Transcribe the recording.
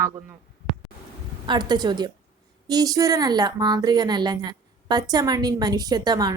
അടുത്ത ചോദ്യം. ഈശ്വരനല്ല മാന്ത്രികനല്ല ഞാൻ, പച്ചമണ്ണിൻ മനുഷ്യത്വമാണ്.